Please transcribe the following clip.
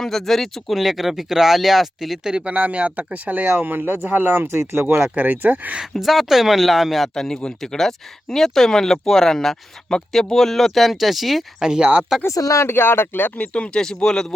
समजा जरी चुकून लेकरं फिकरं आले असतील तरी पण आम्ही आता कशाला यावं म्हणलं, झालं आमचं इथलं गोळा करायचं, जातोय म्हणलं आम्ही आता निघून तिकडंच नेतोय म्हणलं पोरांना. मग ते बोललो त्यांच्याशी आणि हे आता कसं लांडगे अडकल्यात, मी तुमच्याशी बोलत.